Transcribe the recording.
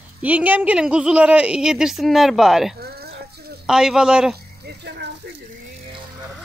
Yengem gelin kuzulara yedirsinler bari. Ayvaları. Geçen aldıydım.